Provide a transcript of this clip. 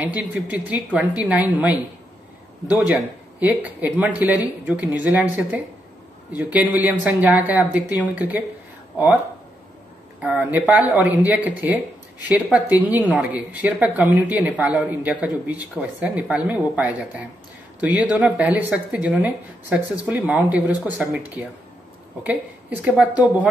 1953 29 मई, दो जन, एक एडमंड हिलरी जो कि न्यूजीलैंड से थे, जो केन विलियमसन जहाँ का आप देखते ही होंगे क्रिकेट, और नेपाल और इंडिया के थे शेरपा तेंजिंग नॉर्गे। शेरपा कम्युनिटी है नेपाल और इंडिया का जो बीच का हिस्सा है नेपाल में, वो पाया जाता है। तो ये दोनों पहले शख्स थे जिन्होंने सक्सेसफुली माउंट एवरेस्ट को सबमिट किया। ओके, इसके बाद तो बहुत।